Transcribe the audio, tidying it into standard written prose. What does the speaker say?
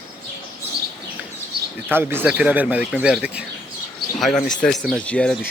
Tabii biz de fire vermedik mi? Verdik. Hayvan ister istemez ciğere düşüyor.